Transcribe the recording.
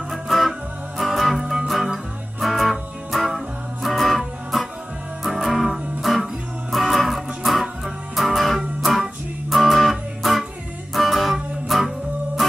(no speech)